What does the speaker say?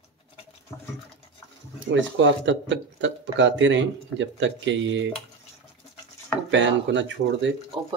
और इसको आप तब तक पकाते रहें जब तक कि ये पैन को ना छोड़ दे।